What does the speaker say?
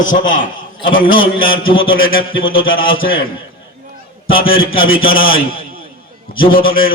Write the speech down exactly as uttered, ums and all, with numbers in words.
সভা এবং নইলার যুবদলের নেতৃবৃন্দ যারা আছেন, তাদেরকে আমি জানাই যুবদলের।